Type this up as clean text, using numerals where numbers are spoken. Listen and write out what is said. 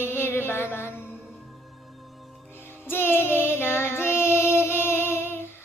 মেহেরবান। জেনে না জেনে।